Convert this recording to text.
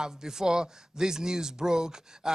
Before this news broke.